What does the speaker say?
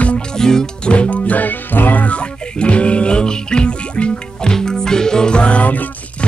You with your problem. Stick around.